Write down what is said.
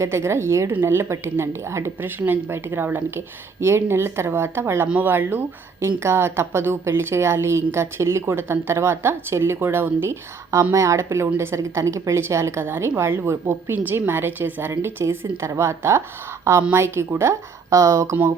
దగ్గర 7 నెలలు పట్టిందండి ఆ డిప్రెషన్ నుంచి బయటికి రావడానికి. 7 నెలల తర్వాత వాళ్ళ అమ్మ వాళ్ళు ఇంకా తప్పదు పెళ్లి చేయాలి, ఇంకా చెల్లి కూడా తన తర్వాత చెల్లి కూడా ఉంది, ఆ అమ్మాయి ఆడపిల్ల ఉండేసరికి తనకి పెళ్లి చేయాలి కదా అని వాళ్ళు ఒప్పించి మ్యారేజ్ చేశారండి. చేసిన తర్వాత ఆ అమ్మాయికి కూడా ఒక మగ.